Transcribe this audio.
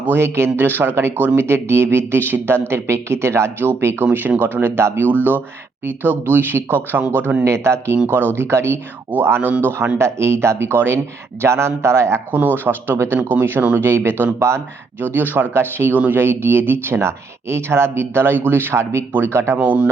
আবহে কেন্দ্রীয় সরকারি কর্মীদের ডিএ বৃদ্ধির সিদ্ধান্তের প্রেক্ষিতে রাজ্য ও পে কমিশন গঠনের দাবি উঠল। পৃথক দুই শিক্ষক সংগঠন নেতা কিঙ্কর অধিকারী ও আনন্দ হান্ডা এই দাবি করেন। জানান, তারা এখনও ষষ্ঠ বেতন কমিশন অনুযায়ী বেতন পান, যদিও সরকার সেই অনুযায়ী ডিএ দিচ্ছে না। এছাড়া বিদ্যালয়গুলির সার্বিক পরিকাঠামো উন্নয়ন।